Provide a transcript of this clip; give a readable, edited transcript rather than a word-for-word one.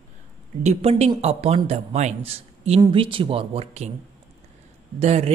Depending upon the mines in which you are working, the